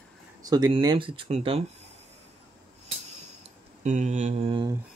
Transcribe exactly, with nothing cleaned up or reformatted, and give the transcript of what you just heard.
So దీని names ఇచ్చుకుంటాం.